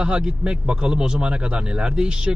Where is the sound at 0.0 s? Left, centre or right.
Right.